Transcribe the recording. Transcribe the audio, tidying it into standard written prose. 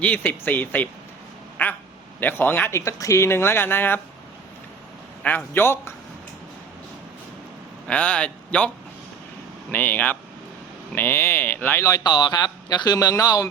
20 40อ่ะเดี๋ยวของงัดอีกสักทีหนึ่งแล้วกันนะครับ อ้าวยก ยก นี่ครับ นี่ไร้รอยต่อครับ ก็คือเมืองนอก